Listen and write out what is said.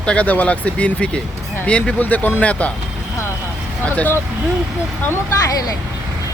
টাকা দেওয়া লাগছে বিএনপিকে। হ্যাঁ। বিএনপি বলতে কোনো নেতা? হ্যাঁ। আচ্ছা। তো বিএনপি ক্ষমতা হেলে।